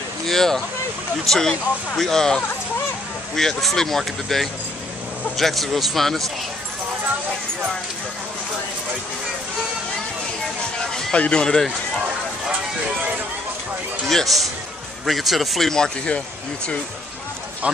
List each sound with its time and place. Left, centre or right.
0.3 s speech: centre
10.8 s a sound: centre
11.1 s speech: left
11.4 s speech: centre
14.0 s speech: centre
15.7 s speech: centre